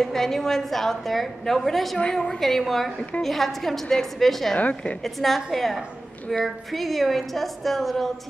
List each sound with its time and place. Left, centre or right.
0.0 s a woman's voice: centre
4.6 s a woman's voice: left
5.0 s a woman's voice: centre